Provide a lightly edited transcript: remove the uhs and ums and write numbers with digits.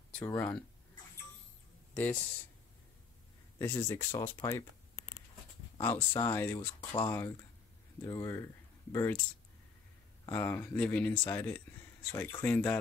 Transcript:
to run. This is the exhaust pipe. Outside it was clogged. There were birds living inside it. So I cleaned that.